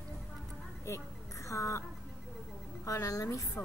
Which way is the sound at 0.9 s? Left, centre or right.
Left.